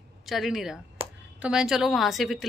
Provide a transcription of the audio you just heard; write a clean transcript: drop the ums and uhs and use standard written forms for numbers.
चल ही नहीं रहा। तो मैं चलो वहाँ से फिर।